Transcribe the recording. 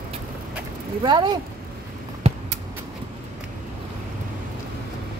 You ready?